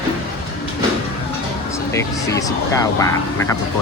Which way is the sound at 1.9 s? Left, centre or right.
Centre.